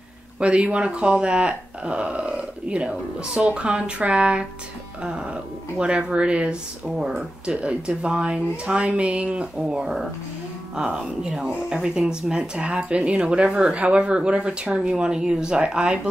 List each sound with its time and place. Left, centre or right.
0.4 s speech: centre